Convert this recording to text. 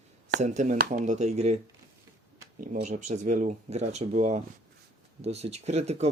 Sentyment mam do tej gry, mimo że przez wielu graczy była dosyć krytykowana.